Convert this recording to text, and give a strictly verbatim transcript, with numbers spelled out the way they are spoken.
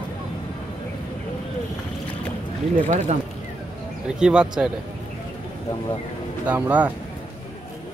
দিলে পারে দাম। এটা কি বাচ্চা? এটা দামড়া। দামড়া।